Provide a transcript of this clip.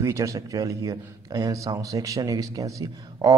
Features actually here in sound section you guys can see.